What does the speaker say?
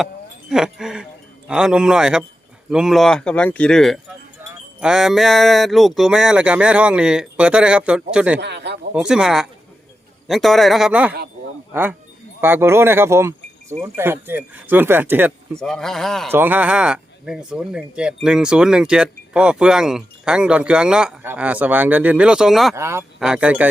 เอาหนุ่มหน่อยครับหนุ่มรอกำลังขี่ดื้อแม่ลูกตัวแม่แล้วก็แม่ท้องนี่ เปิดเท่าไหร่ครับตัวชุดนี้ 65 ยังต่อได้เนาะครับเนาะ ครับผม อ่ะฝากเบอร์โทรนะครับผม 087 087 255 255 1017 1017 พ่อเฟืองทั้งดอนเกืองเนาะ ครับ สว่างแดนดินมิโลทรงเนาะ ครับ ไกลๆ